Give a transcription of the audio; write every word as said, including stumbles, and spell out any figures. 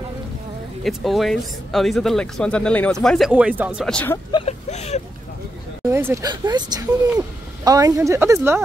It's always, oh, these are the Licks ones and the Lena ones. Why is it always Dance Racha? Who is it? Where's Changbin? Oh, and Hyunjin. Oh, there's Love.